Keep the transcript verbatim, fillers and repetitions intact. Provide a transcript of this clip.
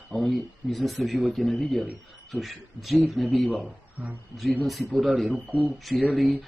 A oni, my jsme se v životě neviděli, což dřív nebývalo. Hmm. Dřív jsme si podali ruku, přijeli.